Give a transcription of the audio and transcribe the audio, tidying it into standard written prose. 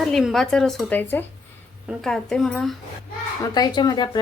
लिंबाचा रस ओतायचा आहे, पण काय होतंय मला आता याच्यामध्ये आपल्याला.